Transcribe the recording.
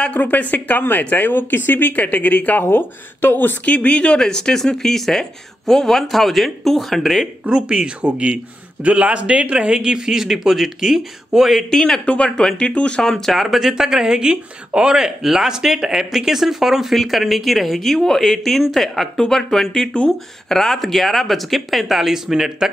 लाख रुपए से कम है, चाहे वो किसी भी कैटेगरी का हो, तो उसकी भी जो रजिस्ट्रेशन फीस है वो 1200 रुपीज होगी। जो लास्ट डेट रहेगी फीस डिपॉजिट की वो 18 अक्टूबर 22 शाम 4 बजे तक रहेगी और last date application form fill करने की रहेगी वो 18 अक्टूबर 22 रात 11:45 तक।